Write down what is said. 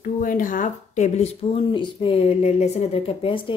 2.5 table spoon इसमें लहसुन अदरक का पेस्ट है।